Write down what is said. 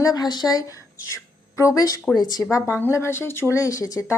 ভাষায় প্রবেশ করেছে বা বাংলা ভাষায় চলে এসেছে।